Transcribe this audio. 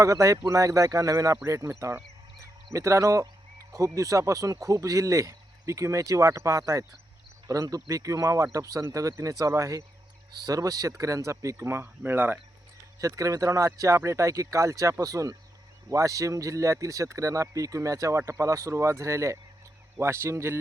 स्वागत आहे पुन्हा एकदा एका नवीन अपडेट. मित्रांनो, खूप दिवसापासून खूप जिल्हे पीक विम्याची वाट पाहत आहेत, परंतु पीक विमा वाटप संथगतीने चालू आहे. सर्व शेतकऱ्यांचा पीक विमा मिळणार आहे. शेतकरी मित्रांनो, आजची अपडेट आहे की कालच्यापासून वाशिम जिल्ह्यातील शेतकऱ्यांना पीक विम्याच्या वाटपाला सुरुवात झालेली आहे. वाशिम जिल्ह्यात.